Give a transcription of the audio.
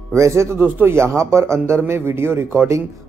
वैसे तो दोस्तों यहाँ पर अंदर में वीडियो रिकॉर्डिंग